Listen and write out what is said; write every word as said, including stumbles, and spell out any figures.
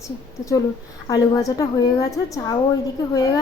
তো চলুন, আলু ভাজাটা হয়ে গেছে, চাও ওইদিকে হয়ে গেছে।